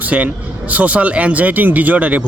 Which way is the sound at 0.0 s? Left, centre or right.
Right.